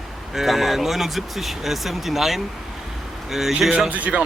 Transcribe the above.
Camaro. 79, 79. Hier.